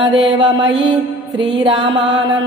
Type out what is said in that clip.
దేవమయి శ్రీరామానంద.